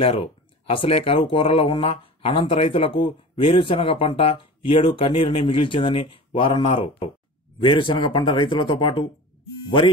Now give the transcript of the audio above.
అసలే కరువు కోరల్లో ఉన్న అనంత రైతులకు వేరుశనగ పంట ఏడు కన్నీరుని మిగిల్చిందని వారన్నారు. వేరుశనగ పంట రైతులతో పాటు వరి